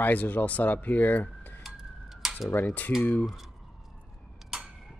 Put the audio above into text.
Risers all set up here. So we're running two.